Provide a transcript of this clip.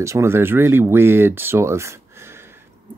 It's one of those really weird sort of